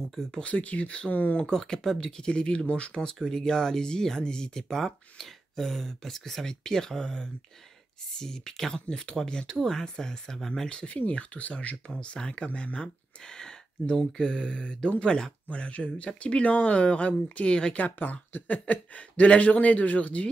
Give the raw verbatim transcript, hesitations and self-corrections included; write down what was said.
Donc, euh, pour ceux qui sont encore capables de quitter les villes, moi je pense que les gars, allez-y, hein, n'hésitez pas, euh, parce que ça va être pire. Euh, c'est, puis quarante-neuf trois bientôt, hein, ça, ça va mal se finir tout ça, je pense, hein, quand même. Hein. Donc, euh, donc voilà, voilà, je, un petit bilan, euh, un petit récap, hein, de la journée d'aujourd'hui.